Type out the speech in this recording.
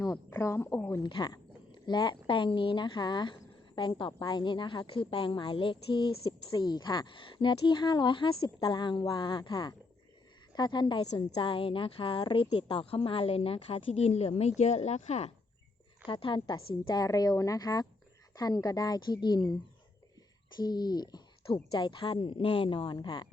ดพร้อมโอนค่ะ และแปลงนี้นะคะ แปลงต่อไปนี่นะคะ คือแปลงหมายเลขที่ 14 ค่ะ เนื้อที่ 550 ตารางวาค่ะ ถ้าท่านใดสนใจนะคะ รีบติดต่อเข้ามาเลยนะคะ ที่ดินเหลือไม่เยอะแล้วค่ะ ถ้าท่านตัดสินใจเร็วนะคะ ท่านก็ได้ที่ดินที่ถูกใจท่านแน่นอนค่ะ